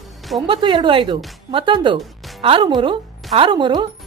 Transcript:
925. ಮತ್ತೊಂದು 6363.